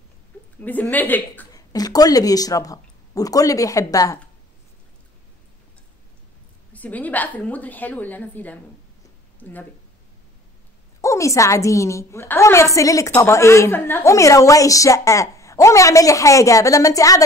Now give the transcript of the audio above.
بذمتك. الكل بيشربها والكل بيحبها. سيبيني بقى في ال mood الحلو اللي أنا فيه ده يا ماما، والنبي. قومي ساعديني، قومي اغسلي لك طبقين، قومي روقي الشقة، قومي اعملي حاجة بدل ما انت قاعدة.